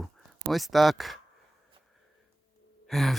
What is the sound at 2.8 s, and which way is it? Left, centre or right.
Gasp, centre.